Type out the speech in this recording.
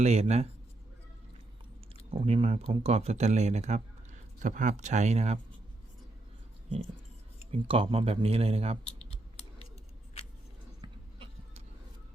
เลสนะ องค์นี้มาพร้อมกรอบสแตนเลสนะครับ สภาพใช้นะครับ นี่ เป็นกรอบมาแบบนี้เลยนะครับ